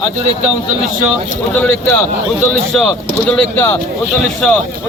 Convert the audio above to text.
38 টাকা, 3900, 39 টাকা, 3900, 39 টাকা, 3900।